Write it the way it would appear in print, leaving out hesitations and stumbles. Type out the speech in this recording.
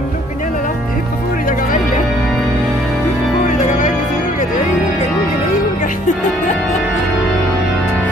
Lukk on jälle lahti, hüppa puuri taga välja. Hüppa puuri taga välja, sa julged või ei julge, julgen, ei julge.